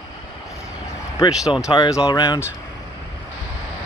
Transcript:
Bridgestone tires all around.